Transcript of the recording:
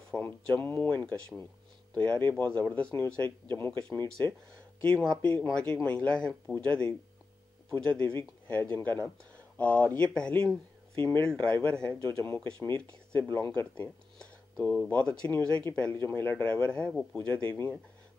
From Jammu and Kashmir. तो यार ये बहुत ज़बरदस्त न्यूज़ है जम्मू कश्मीर से कि वहाँ की एक महिला है पूजा देवी है जिनका नाम, और ये पहली फीमेल ड्राइवर है जो जम्मू कश्मीर से बिलोंग करती हैं। तो बहुत अच्छी न्यूज़ है कि पहली जो महिला ड्राइवर है वो पूजा देवी हैं।